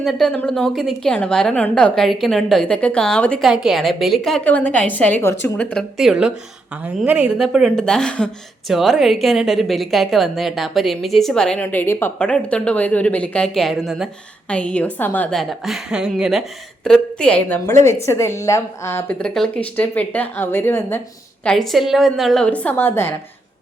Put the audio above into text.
എന്നിട്ട് നമ്മൾ നോക്കി നിൽക്കുകയാണ്, വരണുണ്ടോ കഴിക്കണുണ്ടോ. ഇതൊക്കെ കാവതിക്കാക്കയാണ്. ബലിക്കാക്ക വന്ന് കഴിച്ചാലേ കുറച്ചും കൂടെ തൃപ്തിയുള്ളൂ. അങ്ങനെ ഇരുന്നപ്പോഴുണ്ട് ദാ ചോറ് കഴിക്കാനായിട്ട് ഒരു ബലിക്കാക്ക വന്നു കേട്ടോ. അപ്പോൾ രമ്യ ചേച്ചി പറയുന്നുണ്ട്, എടി പപ്പടം എടുത്തോണ്ട് പോയത് ഒരു ബലിക്കാക്കയായിരുന്നെന്ന്. അയ്യോ സമാധാനം, അങ്ങനെ തൃപ്തിയായി. നമ്മൾ വെച്ചതെല്ലാം പിതൃക്കൾക്ക് ഇഷ്ടപ്പെട്ട് അവർ വന്ന് കഴിച്ചല്ലോ എന്നുള്ള ഒരു സമാധാനം.